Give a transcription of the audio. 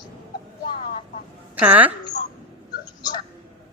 ยาค่ะ คะ